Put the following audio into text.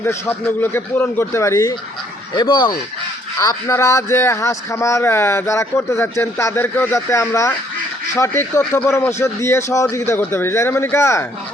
স্বপ্নগুলোকে পূরণ করতে পারি এবং আপনারা যে হাঁস খামার যারা করতে যাচ্ছেন তাদেরকেও যাতে আমরা সঠিক তথ্য পরামর্শ দিয়ে সহযোগিতা করতে পারি, তাই না মনিকা?